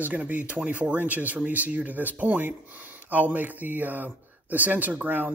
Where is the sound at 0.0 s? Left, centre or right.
Right.